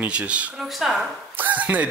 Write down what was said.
Nietjes. Genoeg staan? Nee.